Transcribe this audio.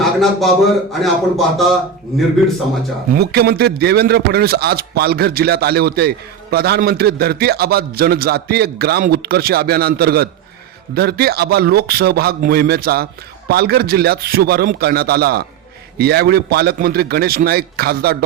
नागनाथ बाबर आणि आपण पाहता निर्भीड समाचार. मुख्यमंत्री देवेंद्र फडणवीस आज पालघर जिल्ह्यात आले होते. प्रधानमंत्री धरती आबा जनजातीय ग्राम उत्कर्ष अभियानांतर्गत धरती आबा लोकसहभाग मोहिमेचा पालघर जिल्ह्यात शुभारंभ करण्यात आला. यावेळी पालकमंत्री गणेश नाईक, खासदार.